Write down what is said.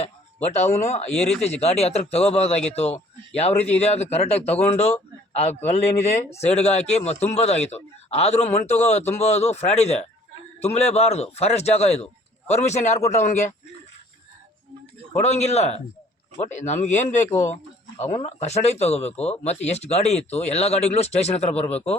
But ಅವನು ಈ ರೀತಿ ಗಾಡಿ ಹತ್ರಕ್ಕೆ ತಗೋಬಾರ್ದಾಗಿತ್ತು. ಯಾವ ರೀತಿ ಇದೆ ಅದು ಕರೆಕ್ಟಾಗಿ ತಗೊಂಡು ಆ ಕಲ್ಲೇನಿದೆ ಸೈಡ್ಗೆ ಹಾಕಿ ತುಂಬೋದಾಗಿತ್ತು. ಆದರೂ ಮಣ್ಣು ತುಂಬೋದು ಫ್ರಾಡ್ ಇದೆ, ತುಂಬಲೇಬಾರ್ದು. ಫಾರೆಸ್ಟ್ ಜಾಗ ಇದು. ಪರ್ಮಿಷನ್ ಯಾರು ಕೊಟ್ಟರು ಅವನಿಗೆ? ಕೊಡೋಂಗಿಲ್ಲ. ಬಟ್ ನಮಗೇನು ಬೇಕು, ಅವನ್ನ ಕಸ್ಟಡಿಗೆ ತಗೋಬೇಕು. ಮತ್ತು ಎಷ್ಟು ಗಾಡಿ ಇತ್ತು, ಎಲ್ಲ ಗಾಡಿಗಳು ಸ್ಟೇಷನ್ ಹತ್ರ ಬರಬೇಕು.